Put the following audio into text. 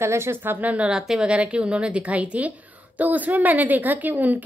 कलश स्थापना नवरात्रि वगैरह की उन्होंने दिखाई थी, तो उसमें मैंने देखा कि